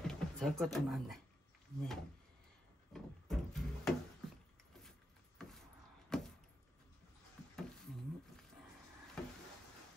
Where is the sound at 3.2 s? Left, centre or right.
Centre.